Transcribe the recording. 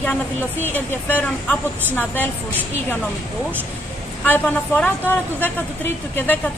Για να δηλωθεί ενδιαφέρον από τους συναδέλφους υγειονομικούς. Επαναφορά τώρα του 13ου και